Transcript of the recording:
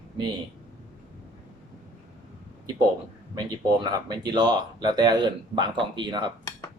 นี่ จิโปมแมงจีโปมนะครับแมงจีลอแล้วแต่เอื่นบางท้องที่นะครับ